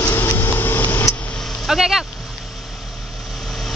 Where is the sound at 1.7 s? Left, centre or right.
Centre.